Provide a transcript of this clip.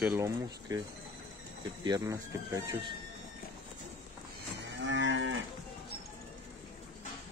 Qué lomos, qué piernas, qué pechos.